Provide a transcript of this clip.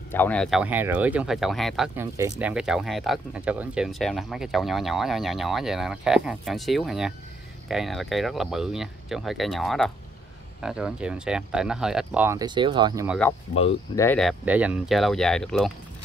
Chậu này là chậu 2,5 chứ không phải chậu 2 tấc nha anh chị. Đem cái chậu 2 tấc này cho các anh chị mình xem nè, mấy cái chậu nhỏ nhỏ nhỏ nhỏ nhỏ vậy là nó khác ha, nhỏ xíu này nha. Cây này là cây rất là bự nha, chứ không phải cây nhỏ đâu. Đó cho anh chị mình xem, tại nó hơi ít bon tí xíu thôi nhưng mà gốc bự, đế đẹp để dành chơi lâu dài được luôn.